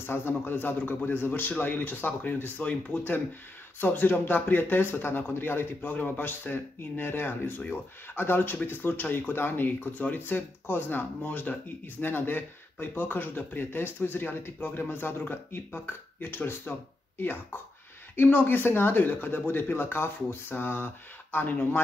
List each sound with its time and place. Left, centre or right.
0.0 s speech: left